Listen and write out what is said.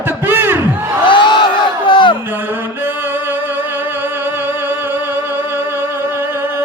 তাকবীর। নয়নে।